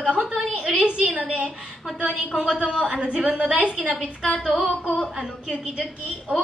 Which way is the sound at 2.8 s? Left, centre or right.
Centre.